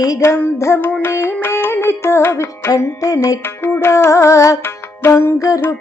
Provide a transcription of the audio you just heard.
గంధము నీ మేని తావి కంటే నెక్కుడా బంగారు.